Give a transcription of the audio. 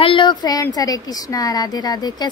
Hello friends, Hare Krishna, Radhe Radhe.